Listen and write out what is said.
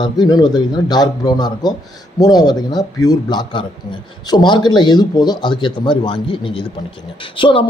இருக்கும். இன்னொன்று பார்த்தீங்கன்னா டார்க் ப்ரௌனாக இருக்கும். மூணாவது பார்த்தீங்கன்னா பியூர் பிளாக்காக இருக்குங்க. ஸோ மார்க்கெட்டில் எது போதோ அதுக்கேற்ற மாதிரி வாங்கி நீங்கள் இது பண்ணிக்கோங்க. ஸோ நம்ம